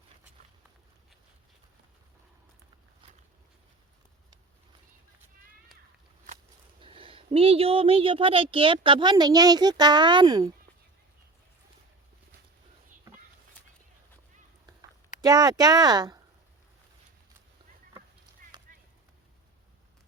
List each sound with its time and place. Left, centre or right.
6.2 s speech: right
15.2 s speech: centre